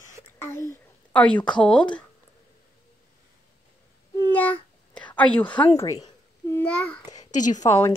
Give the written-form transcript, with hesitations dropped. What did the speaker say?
I. Are you cold? No. Are you hungry? No. Did you fall and